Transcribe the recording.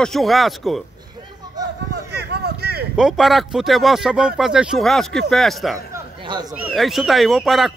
Churrasco. Vamos parar com o futebol, só vamos fazer churrasco e festa. Tem razão. É isso daí, vamos parar com